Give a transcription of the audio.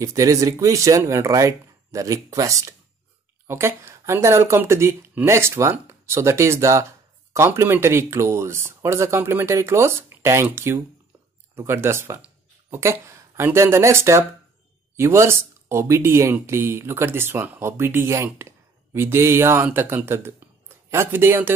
If there is requisition, we write the request. Okay, and then I will come to the next one. So that is the complimentary close. What is the complimentary close? Thank you. Look at this one. Okay, and then the next step, yours obediently. Look at this one, obedient, ವಿಧೇಯ ಅಂತಕ್ಕಂಥದ್ದು. ಯಾಕೆ ವಿಧೇಯ ಅಂತ?